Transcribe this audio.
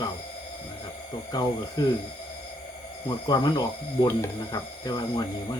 ก่านะครับ ตัวเก่าก็คือ งวดก่อนมันออกบนนะครับ แต่ว่างวดนี้มัน